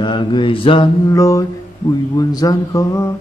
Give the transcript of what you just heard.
Là người gian lối, vui buồn gian khó.